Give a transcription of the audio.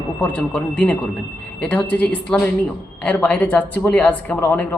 উপার্জন করেন, দিনে করবেন। এটা হচ্ছে যে ইসলামের নিয়ম। এর বাইরে যাচ্ছি বলে আজকে আমরা অনেক।